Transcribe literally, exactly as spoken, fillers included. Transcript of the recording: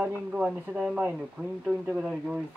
リングはに世代前のクイントインテグラル行列。